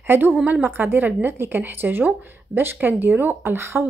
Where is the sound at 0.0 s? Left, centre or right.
Right.